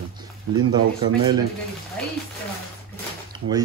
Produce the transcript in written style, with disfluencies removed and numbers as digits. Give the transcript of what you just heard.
Линда Алканелли. Воистину.